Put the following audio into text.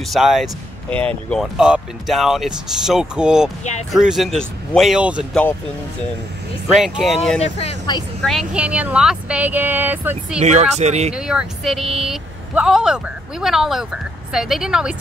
Sides, and you're going up and down. It's so cool. Yes. Cruising, there's whales and dolphins and Grand Canyon. All different places. Grand Canyon, Las Vegas. Let's see. New York City. New York City. Well, all over. We went all over. So they didn't always